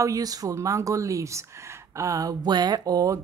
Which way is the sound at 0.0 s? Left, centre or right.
Right.